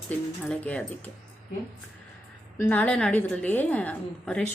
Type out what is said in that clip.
ನಾಳೆಗೆ ಅದಕ್ಕೆ. ನಾಳೆ ನಾಡಿದ್ರಲ್ಲಿ. ರೇಷನ್.